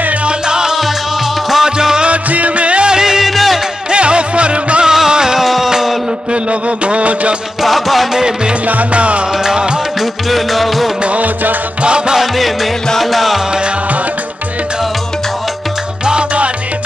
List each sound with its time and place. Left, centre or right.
0.5 s music: right
2.0 s music: right
2.9 s music: right
3.3 s music: centre
3.9 s music: right
4.8 s music: right
5.4 s music: centre
6.9 s music: right
7.6 s music: centre
8.9 s music: right
9.4 s music: right
10.3 s music: centre
13.0 s music: centre